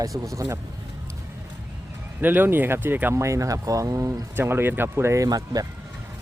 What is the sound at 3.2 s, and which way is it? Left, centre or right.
Speech, right.